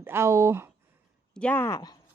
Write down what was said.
เอา หญ้า